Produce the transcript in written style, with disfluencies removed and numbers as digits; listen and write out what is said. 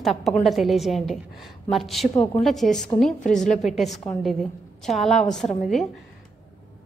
తప్పకుండా తెలియజేయండి. మర్చిపోకుండా చేసుకుని ఫ్రిడ్జ్లో పెట్టేసుకోండి. ఇది చాలా అవసరం ఇది.